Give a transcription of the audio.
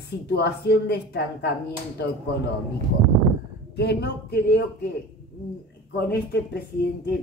Situación de estancamiento económico, que no creo que con este presidente.